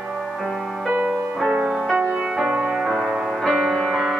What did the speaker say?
(no speech)